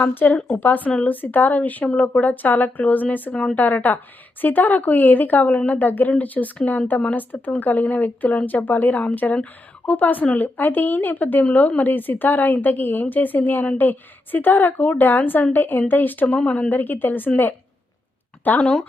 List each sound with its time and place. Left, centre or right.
0.0 s a woman's voice: left
0.3 s a woman's voice: centre
0.6 s a woman's voice: left
0.9 s speech: centre
1.1 s speech: left
3.3 s speech: centre
3.6 s a woman's voice: left
18.6 s speech: centre